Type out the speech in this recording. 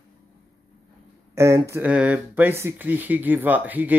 And basically he gave